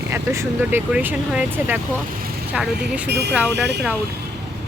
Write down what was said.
এত সুন্দর ডেকোরেশন হয়েছে দেখো, চারোদিকে শুধু ক্রাউড আর ক্রাউড।